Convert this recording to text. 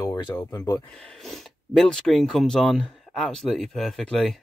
Door is open, but middle screen comes on absolutely perfectly.